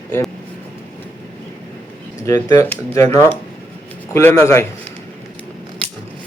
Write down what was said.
যেতে যেন খুলে না যায়।